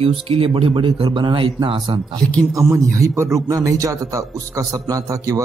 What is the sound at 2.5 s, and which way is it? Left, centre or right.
A man's voice, right.